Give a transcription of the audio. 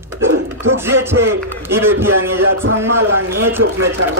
ཐུགས་རྗེ་ཆེ། ཨི་བེ་ཕི་ཡ་ངེ་ཞ་ཚང་མ་ལ་ངའི་ཕྱོགས་ནེ་ཕྱག་